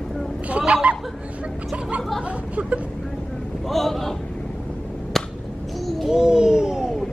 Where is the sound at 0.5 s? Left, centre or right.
Right.